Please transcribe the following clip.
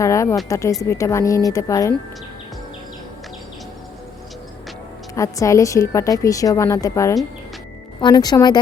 ছাড়া ভর্তার রেসিপিটা বানিয়ে নিতে পারেন। আর চাইলে শিলপাটায় পিষেও বানাতে পারেন। অনেক সময়।